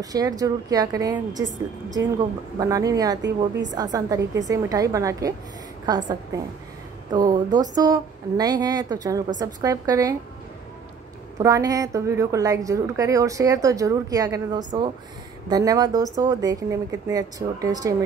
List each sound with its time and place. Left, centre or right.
0.0 s a woman's voice: centre
3.2 s a woman's voice: right
3.7 s a woman's voice: centre
11.3 s a woman's voice: centre